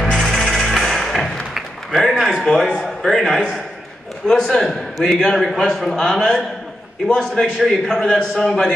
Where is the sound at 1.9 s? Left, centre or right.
Centre.